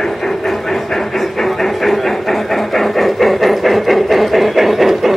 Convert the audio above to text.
(no speech)